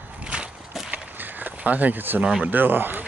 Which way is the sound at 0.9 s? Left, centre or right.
Right.